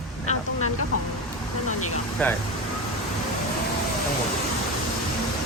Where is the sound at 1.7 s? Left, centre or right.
Left.